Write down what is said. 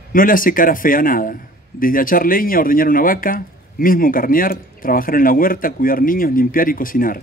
No le hace cara fea a nada. Desde achar leña, ordeñar una vaca, mismo carnear, trabajar en la huerta, cuidar niños, limpiar y cocinar.